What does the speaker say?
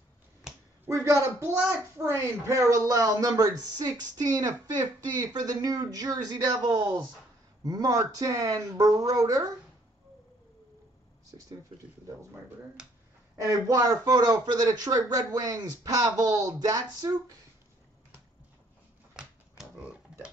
We've got a black frame parallel numbered 16 of 50 for the New Jersey Devils, Martin Brodeur. 16 of 50 for the Devils, Martin Brodeur. And a wire photo for the Detroit Red Wings, Pavel Datsyuk. Pavel.